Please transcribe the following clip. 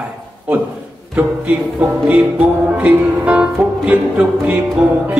Und Tucki, Pucki, Buki, Pucki, Tucki, Buki.